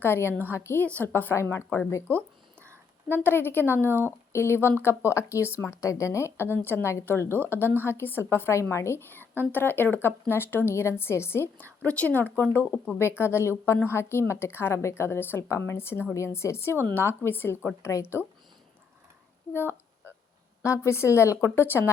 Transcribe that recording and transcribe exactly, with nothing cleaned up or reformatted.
ತರಕಾರಿಯನ್ನು ಹಾಕಿ ಸ್ವಲ್ಪ ಫ್ರೈ ಮಾಡ್ಕೊಳ್ಬೇಕು. ನಂತರ ಇದಕ್ಕೆ ನಾನು ಇಲ್ಲಿ ಒಂದು ಕಪ್ ಅಕ್ಕಿ ಯೂಸ್ ಮಾಡ್ತಾ ಇದ್ದೇನೆ. ಅದನ್ನು ಚೆನ್ನಾಗಿ ತೊಳೆದು ಅದನ್ನು ಹಾಕಿ ಸ್ವಲ್ಪ ಫ್ರೈ ಮಾಡಿ ನಂತರ ಎರಡು ಕಪ್ನಷ್ಟು ನೀರನ್ನು ಸೇರಿಸಿ ರುಚಿ ನೋಡಿಕೊಂಡು ಉಪ್ಪು ಬೇಕಾದಲ್ಲಿ ಉಪ್ಪನ್ನು ಹಾಕಿ ಮತ್ತು ಖಾರ ಬೇಕಾದರೆ ಸ್ವಲ್ಪ ಮೆಣಸಿನ ಹುಡಿಯನ್ನು ಸೇರಿಸಿ ಒಂದು ನಾಲ್ಕು ವಿಸಿಲ್ ಕೊಟ್ಟರಾಯಿತು. ಈಗ ನಾಲ್ಕು ವಿಸಿಲೆಲ್ಲ ಕೊಟ್ಟು ಚೆನ್ನಾಗಿ.